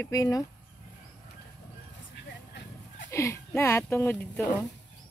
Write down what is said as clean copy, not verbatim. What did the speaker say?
Pipino. Na, tungod dito oh.